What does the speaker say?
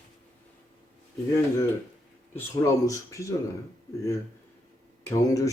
이게 이제 소나무 숲이잖아요. 이게 경주.